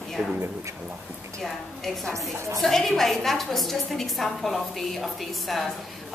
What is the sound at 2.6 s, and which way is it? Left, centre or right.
A woman's voice, centre.